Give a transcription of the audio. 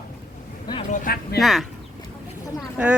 หน้าโลตัสเนี่ย น่ะ